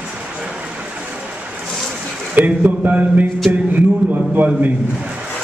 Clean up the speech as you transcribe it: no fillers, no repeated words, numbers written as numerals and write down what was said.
Es totalmente nulo actualmente.